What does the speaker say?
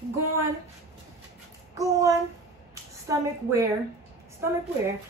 Gone. Gone. Stomach where? Stomach where?